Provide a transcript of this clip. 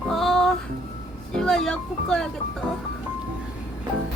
아, 씨발 약국 가야겠다.